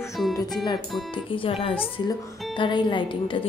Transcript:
সুন্দর ছিল। আর প্রত্যেকেই যারা আসছিল তারা এই লাইটিংটা।